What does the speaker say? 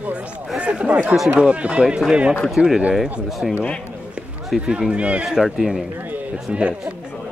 All right, Chris will go up to plate today, 1 for 2 today with a single. See if he can start the inning, get some hits.